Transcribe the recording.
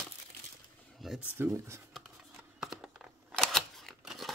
Let's do it.